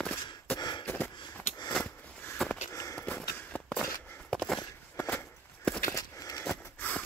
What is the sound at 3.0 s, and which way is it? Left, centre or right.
Walk, centre.